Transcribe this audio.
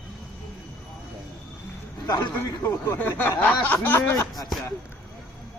তাহলে তুমি এক মিনিট। আচ্ছা।